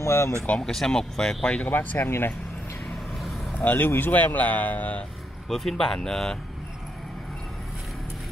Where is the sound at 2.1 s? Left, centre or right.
Left.